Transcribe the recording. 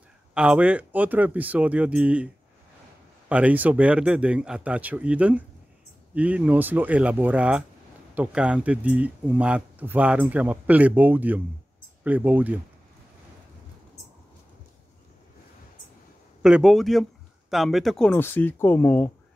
Awe otro episodio di Paraíso Berde den Atacho Eden i nos lo elaborá tokante di un varen ku yama Phlebodium. Phlebodium. Phlebodium tambe ta konosí komo.